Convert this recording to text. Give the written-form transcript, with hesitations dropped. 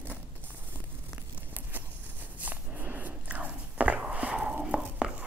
Ha un profumo, un profumo.